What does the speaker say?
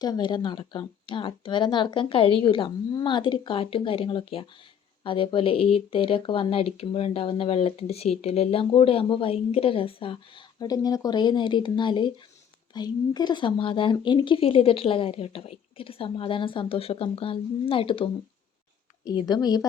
വരെ നടക്കണം. ആ അറ്റം വരെ നടക്കാൻ കഴിയൂല, അമ്മാതിരി കാറ്റും കാര്യങ്ങളൊക്കെയാണ്. അതേപോലെ ഈ തിരയൊക്കെ വന്നടിക്കുമ്പോഴുണ്ടാവുന്ന വെള്ളത്തിന്റെ ചീറ്റലും എല്ലാം കൂടെ ആകുമ്പോൾ ഭയങ്കര രസമാണ്. അവിടെ ഇങ്ങനെ കുറേ നേരം ഇരുന്നാൽ ഭയങ്കര സമാധാനം എനിക്ക് ഫീൽ ചെയ്തിട്ടുള്ള കാര്യം കേട്ടോ. ഭയങ്കര സമാധാനം സന്തോഷമൊക്കെ നമുക്ക് നന്നായിട്ട് തോന്നും. ഇതും ഈ.